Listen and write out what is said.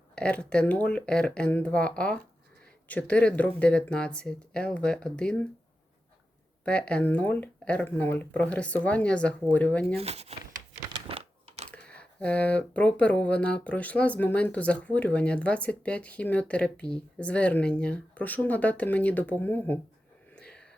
РТ0, РН2А, 4/19, ЛВ1, ПН0, Р0. Прогресування захворювання. Прооперована, пройшла з моменту захворювання 25 хіміотерапій. Звернення. Прошу надати мені допомогу.